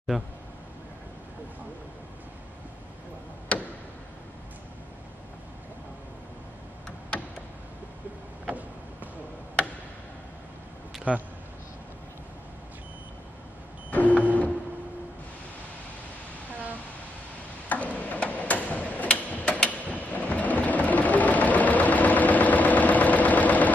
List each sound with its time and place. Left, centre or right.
3.5 s tick-tock: centre
8.5 s vehicle: right
11.1 s speech: right
13.8 s a sound: left
17.6 s tick-tock: left